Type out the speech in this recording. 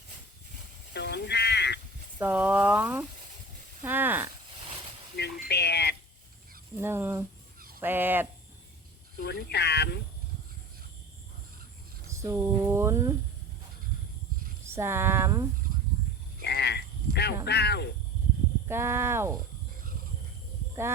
25 25 18 18 03 03 จ้า99 9